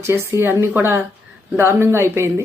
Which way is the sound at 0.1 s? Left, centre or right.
Right.